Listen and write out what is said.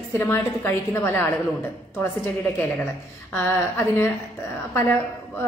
സ്ഥിരമായിട്ട് കഴിക്കുന്ന പല ആളുകളുമുണ്ട് തുളസി ചെടിയുടെ ഇലകൾ. അതിന് പല